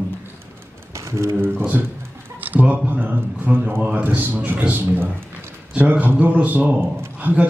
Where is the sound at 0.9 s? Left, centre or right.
Right.